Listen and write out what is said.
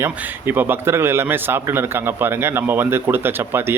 இப்போ பக்தர்கள் எல்லாமே சாப்பிட்டுன்னு இருக்காங்க பாருங்கள். நம்ம வந்து கொடுத்த சப்பாத்தியை.